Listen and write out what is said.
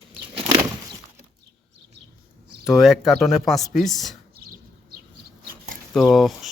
তো এক কার্টনে 5 পিস। তো।